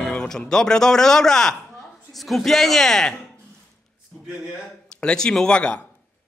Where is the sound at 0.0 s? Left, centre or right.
Centre.